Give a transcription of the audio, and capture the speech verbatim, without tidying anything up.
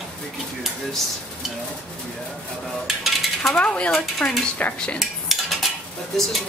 We could do this. No, yeah, how about... How about we look for instructions? But this is